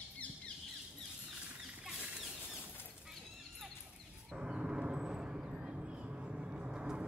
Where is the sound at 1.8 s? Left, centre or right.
Centre.